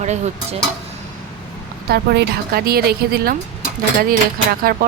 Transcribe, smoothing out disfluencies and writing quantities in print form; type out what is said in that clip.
ঘরে হচ্ছে। তারপরে ঢাকা দিয়ে রেখে দিলাম। ঢাকা দিয়ে রাখার পর।